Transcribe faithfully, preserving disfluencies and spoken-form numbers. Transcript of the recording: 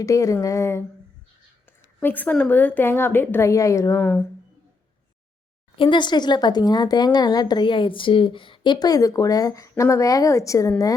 இருங்க. மிக்ஸ் பண்ணும்போது தேங்காய் அப்படியே ட்ரை ஆயிரும். இந்த ஸ்டேஜில் பார்த்தீங்கன்னா தேங்காய் நல்லா ட்ரை ஆயிடுச்சு. இப்போ இது கூட நம்ம வேக வச்சுருந்த.